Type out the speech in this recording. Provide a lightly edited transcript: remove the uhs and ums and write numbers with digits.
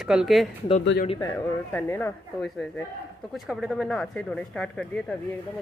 कल के दो दो जोड़ी पहने ना, तो इस वजह से। तो कुछ कपड़े तो मैंने हाथ से ही धोने स्टार्ट कर दिए, तभी एकदम।